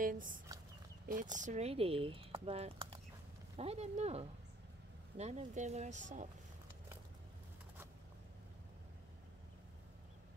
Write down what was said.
It's ready, but I don't know. None of them are soft.